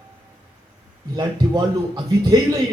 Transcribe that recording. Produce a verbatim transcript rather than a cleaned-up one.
ఇలాంటి వాళ్ళు అవిధేయులై.